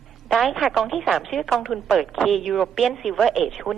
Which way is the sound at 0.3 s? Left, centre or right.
Centre.